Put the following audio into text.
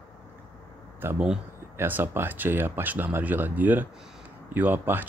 Tá bom? Essa parte aí é a parte do armário geladeira. E a parte